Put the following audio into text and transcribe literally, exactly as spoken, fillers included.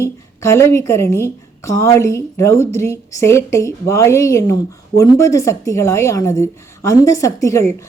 கலவிகரணி, காளி, ரௌத்ரி, சேட்டை, வாயை என்னும் ஒன்பது சக்திகளாய் ஆனது. அந்த சக்திகள்.